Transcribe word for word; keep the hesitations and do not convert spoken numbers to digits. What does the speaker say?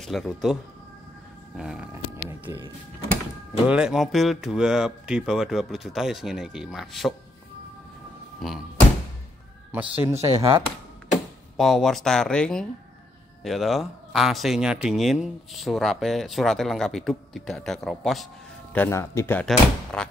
Utuh. Nah, ini iki. Golek mobil dua di bawah dua puluh juta ya ngene iki masuk. Hmm. Mesin sehat, power steering, ya toh, A C-nya dingin, surape suratnya lengkap hidup, tidak ada keropos dan tidak ada.